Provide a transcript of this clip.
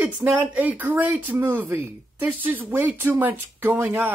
It's not a great movie. There's just way too much going on.